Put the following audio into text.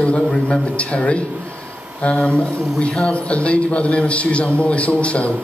That we remember Terry. We have a lady by the name of Suzanne Wallace also.